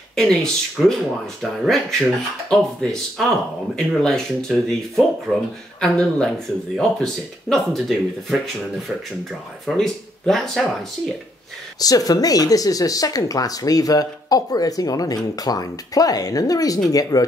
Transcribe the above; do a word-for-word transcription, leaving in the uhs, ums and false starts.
in a screwwise direction of this arm in relation to the fulcrum and the length of the opposite. Nothing to do with the friction and the friction drive, or at least that's how I see it. So for me, this is a second-class lever operating on an inclined plane, and the reason you get rotation